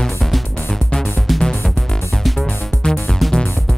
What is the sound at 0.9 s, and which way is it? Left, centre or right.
Music, centre.